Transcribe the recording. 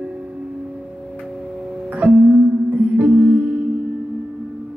그들이.